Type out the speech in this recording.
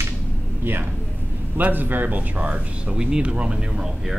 Yeah. Lead's a variable charge, so we need the Roman numeral here.